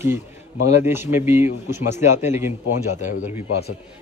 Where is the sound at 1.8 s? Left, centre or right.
Left.